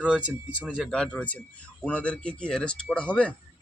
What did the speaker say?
রয়েছেন, পিছনে যে গার্ড রয়েছেন, ওনাদেরকে কি অ্যারেস্ট করা হবে?